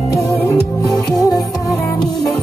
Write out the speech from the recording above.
그런 사람이면.